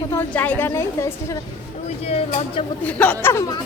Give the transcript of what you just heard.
কোথাও জায়গা নেই, তাই স্টেশনে ওই যে লজ্জাবতী লতা।